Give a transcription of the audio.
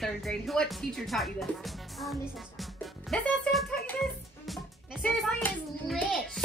Third grade. What teacher taught you this? Miss Estock. Miss Estock taught you this? Miss Seriously? Estock is lit.